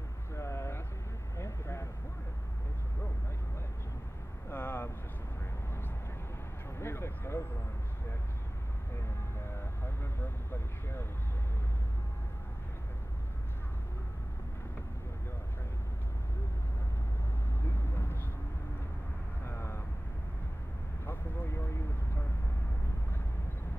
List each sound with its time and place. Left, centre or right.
0.4 s vehicle: left
4.5 s vehicle: left
6.8 s vehicle: left
9.8 s vehicle: left
17.6 s vehicle: left
19.4 s vehicle: left
21.0 s vehicle: left